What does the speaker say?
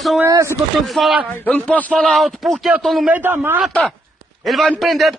São essa que eu tenho que falar? Eu não posso falar alto porque eu tô no meio da mata. Ele vai me prender.